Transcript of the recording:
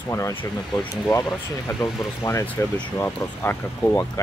Смотрим очередной коучинговый вопрос. Сегодня хотелось бы рассмотреть следующий вопрос. А какого